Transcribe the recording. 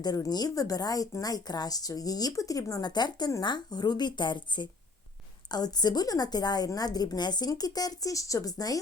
Дерунів вибирають найкращу. Її потрібно натерти на грубій терці. А от цибулю натираю на дрібнесенькій терці, щоб з неї